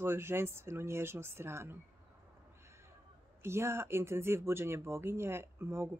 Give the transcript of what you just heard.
Svoju ženstvenu nježnu stranu. Ja intenziv buđenje boginje mogu